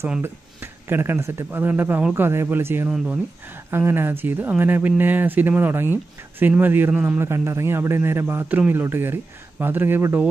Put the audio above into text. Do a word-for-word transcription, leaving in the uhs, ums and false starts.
ഉണ്ട് കിടക്കേണ്ട സെറ്റപ്പ്. അത് കണ്ടപ്പോൾ അവൾക്കും അതേപോലെ ചെയ്യണമെന്ന് തോന്നി. അങ്ങനെ അത് ചെയ്തു. അങ്ങനെ പിന്നെ സിനിമ തുടങ്ങി. സിനിമ തീർന്ന് നമ്മൾ കണ്ടിറങ്ങി. അവിടെ നേരെ ബാത്റൂമിലോട്ട് കയറി. ബാത്റൂം കയറിയപ്പോൾ ഡോർ.